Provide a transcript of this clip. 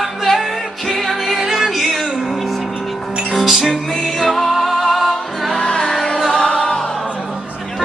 Making it and you shook me all night long.